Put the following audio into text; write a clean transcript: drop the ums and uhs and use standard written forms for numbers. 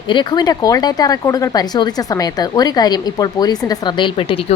രഘുവിന്റെ call data റെക്കോർഡുകൾ പരിശോധിച്ച സമയത്ത് ഒരു കാര്യം ഇപ്പോൾ പോലീസിന്റെ ശ്രദ്ധയിൽപ്പെട്ടിരിക്കുകയാണ്.